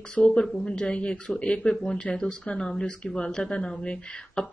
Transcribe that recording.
100 पर पहुंच जाए या 101 पे पहुंच जाए तो उसका नाम लें, उसकी वालदा का नाम लें।